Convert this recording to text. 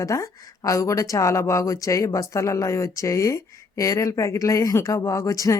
కదా, అవి కూడా చాలా బాగా వచ్చాయి. బస్తాలలో అవి వచ్చాయి. ఏరియల్ ప్యాకెట్లు అవి ఇంకా బాగా వచ్చినాయి.